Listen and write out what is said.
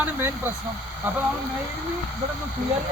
Main പ്രശ്നം. അപ്പൊ നമ്മൾ മെയിൻ ഇവിടെ നിന്ന് ക്ലിയർ.